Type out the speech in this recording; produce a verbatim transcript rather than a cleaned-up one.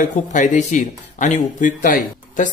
खूप फायदेशीर आणि उपयुक्त आहे.